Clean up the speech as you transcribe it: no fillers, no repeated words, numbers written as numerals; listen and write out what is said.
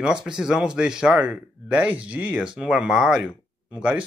Nós precisamos deixar 10 dias no armário, num lugar